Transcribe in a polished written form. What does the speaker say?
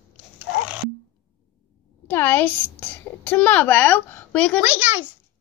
Guys, tomorrow we're gonna... Wait, guys!